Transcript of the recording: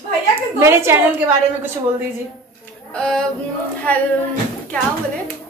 मेरे चैनल के बारे में कुछ बोल दीजिए। क्या बोले?